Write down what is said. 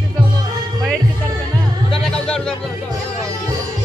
बैठ के कर ना। उधर देखा, उधर उधर उधर।